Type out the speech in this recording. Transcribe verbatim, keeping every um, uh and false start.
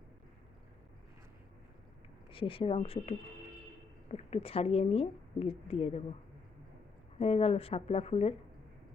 শেষের অংশটুকু একটু ছাড়িয়ে নিয়ে গিট দিয়ে দেবো। হয়ে গেল শাপলা ফুলের।